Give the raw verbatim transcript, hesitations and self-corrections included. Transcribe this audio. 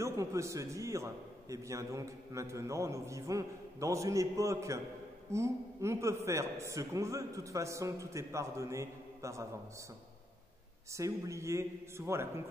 Donc on peut se dire, eh bien donc maintenant nous vivons dans une époque où on peut faire ce qu'on veut, de toute façon tout est pardonné par avance. C'est oublier souvent la conclusion.